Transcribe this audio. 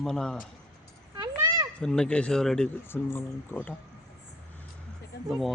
మన చెన్నకేశవరెడ్డి సినిమాలో కోట.